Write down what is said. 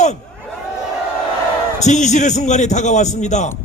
진실의 순간이 다가왔습니다.